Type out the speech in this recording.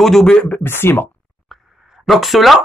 بالسيمه. Donc cela.